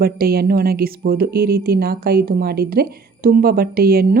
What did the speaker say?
ಬಟ್ಟೆಯನ್ನು ಒಣಗಿಸ್ಬೋದು. ಈ ರೀತಿ ನಾಲ್ಕೈದು ಮಾಡಿದರೆ ತುಂಬ ಬಟ್ಟೆಯನ್ನು.